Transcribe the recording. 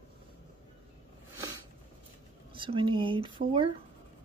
So we need 4.